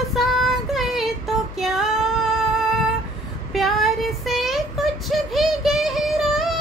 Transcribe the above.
आ गए तो क्या, प्यार से कुछ भी गहरा।